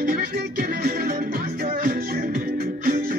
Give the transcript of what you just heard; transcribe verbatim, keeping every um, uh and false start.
You're a sneaky little imposter.